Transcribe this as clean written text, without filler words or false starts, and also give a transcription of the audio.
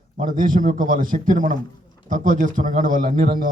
మన దేశం యొక్క వాళ్ళ శక్తిని మనం తక్కువ చేస్తున్నాం. కానీ వాళ్ళు అన్ని రంగాలు.